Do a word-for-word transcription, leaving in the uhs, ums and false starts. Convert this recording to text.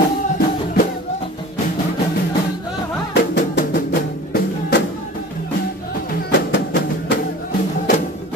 (no speech)